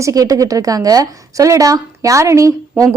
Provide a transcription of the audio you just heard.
கேட்டுக்கிட்டு இருக்காங்க. சொல்லுடா, யாரு நீ? உன்